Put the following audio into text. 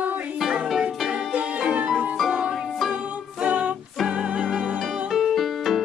How it filled the air with foam, foam, foam, foam.